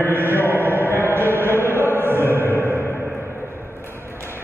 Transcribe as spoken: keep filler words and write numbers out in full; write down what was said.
George.